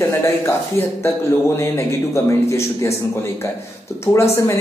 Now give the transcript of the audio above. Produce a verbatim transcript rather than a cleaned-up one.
कन्नडा के काफी हद तक लोगों ने नेगेटिव कमेंट किए श्रुति हासन को लेकर। तो थोड़ा सा मैंने।